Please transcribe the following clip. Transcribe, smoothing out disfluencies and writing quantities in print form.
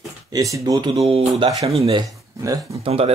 esse duto da chaminé, né? Então tá.